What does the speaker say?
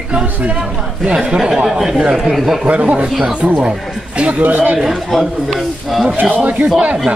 Good to see you. Yeah, it's been a while. Yeah, it's been quite a long time. Too long. You look just like your dad now.